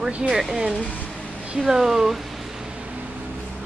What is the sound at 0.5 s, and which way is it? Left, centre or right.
Speech, centre.